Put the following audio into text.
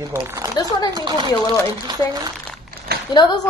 This one I think will be a little interesting. You know those